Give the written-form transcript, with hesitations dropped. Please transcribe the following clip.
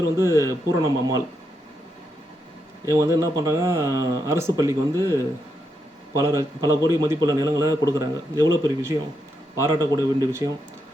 வந்து பூரணம் அம்மாள். இவங்க வந்து என்ன பண்ணுறாங்க, அரசு பள்ளிக்கு வந்து பல பல கோடி மதிப்புள்ள நிலங்களை கொடுக்குறாங்க. எவ்வளோ பெரிய விஷயம், பாராட்டக்கூடிய வேண்டிய விஷயம்.